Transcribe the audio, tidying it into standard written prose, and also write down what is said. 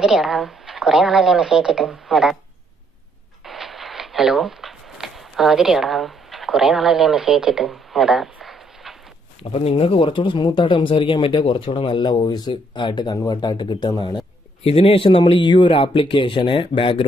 ആതിരയാടാ, കുറേ നാളല്ലേ മെസ്സേജ് അയച്ചിട്ട്. അതാ. ഹലോ ആതിരയാടാ, കുറേ നാളല്ലേ മെസ്സേജ് അയച്ചിട്ട്. അതാ. അപ്പം നിങ്ങൾക്ക് കുറച്ചുകൂടെ സ്മൂത്തായിട്ട് സംസാരിക്കാൻ പറ്റിയ കുറച്ചുകൂടെ നല്ല വോയിസ് ആയിട്ട് കൺവേർട്ടായിട്ട് കിട്ടുന്നതാണ്. ഇതിനുശേഷം നമ്മൾ ഈ ഒരു ആപ്ലിക്കേഷനെ ബാക്ക്ഗ്രൗണ്ട്.